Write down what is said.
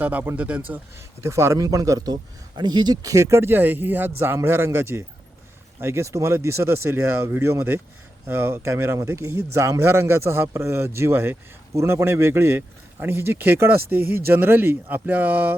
आपण तर त्यांचं इथे फार्मिंग पण करतो. आणि ही जी खेकड जी आहे ही ह्या जांभळ्या रंगाची आहे. I guess तुम्हाला दिसत असेल ह्या व्हिडिओमध्ये, कॅमेरामध्ये, की ही जांभळ्या रंगाचा हा जीव आहे, पूर्णपणे वेगळी आहे. आणि ही जी खेकड असते ही जनरली आपल्या